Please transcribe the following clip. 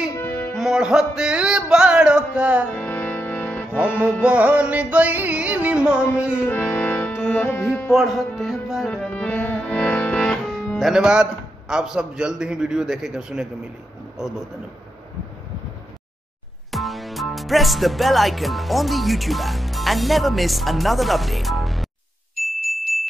मढ़ते बाड़का, हम बन गईनी मम्मी तू अभी पढ़ते बाड़का। धन्यवाद। आप सब जल्द ही वीडियो देखे के सुने के मिली। बहुत बहुत धन्यवाद। Press the bell icon on the YouTube app and never miss another update.